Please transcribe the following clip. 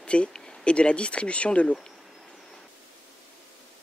Et de la distribution de l'eau.